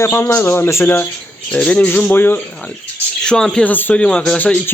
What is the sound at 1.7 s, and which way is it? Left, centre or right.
Speech, left.